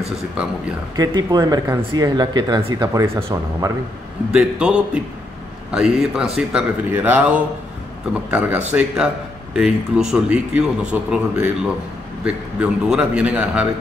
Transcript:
Necesitamos viajar. ¿Qué tipo de mercancía es la que transita por esa zona, don Marvin? De todo tipo. Ahí transita refrigerado, carga seca e incluso líquidos. Nosotros de Honduras vienen a dejar.